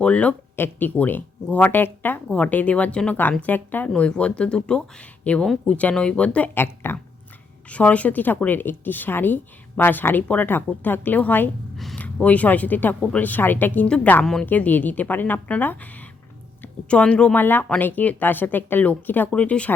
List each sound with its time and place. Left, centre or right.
0.0 s speech: centre
16.9 s speech: centre